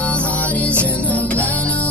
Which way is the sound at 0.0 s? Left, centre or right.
Centre.